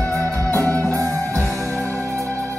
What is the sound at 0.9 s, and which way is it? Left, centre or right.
Music, right.